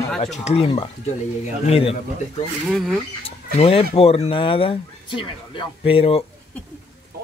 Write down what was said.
La chiclimba. Yo le llegué a hablar, Miren. Me contestó. No es por nada. Sí, me dolió. Pero.